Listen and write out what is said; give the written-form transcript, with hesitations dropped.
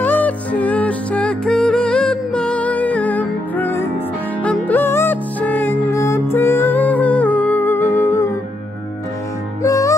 You shackled in my embrace, I'm latching onto you.